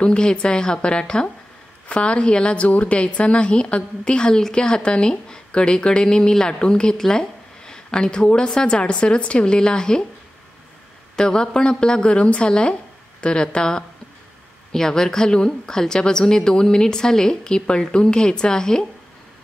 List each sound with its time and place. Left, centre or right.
0.0 s a woman's voice: centre
11.1 s a woman's voice: centre